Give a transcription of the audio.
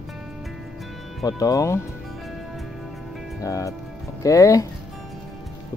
Potong. Oke.